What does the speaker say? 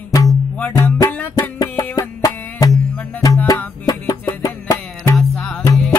உடம்பெல்லாம் தண்ணி வந்து மண்ணத்தான் பிரிச்சதென்ன ராசாவே.